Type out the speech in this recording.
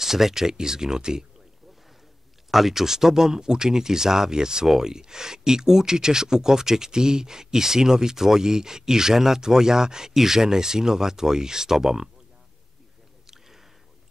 Sve će izginuti. Ali ću s tobom učiniti zavjet svoj i ući ćeš u kovčeg ti i sinovi tvoji i žena tvoja i žene sinova tvojih s tobom.